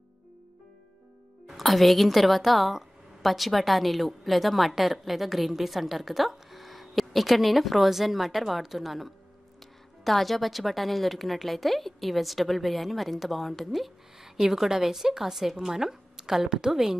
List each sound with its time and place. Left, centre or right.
1.5 s a woman's voice: centre